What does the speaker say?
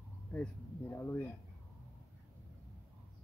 Eso, míralo bien.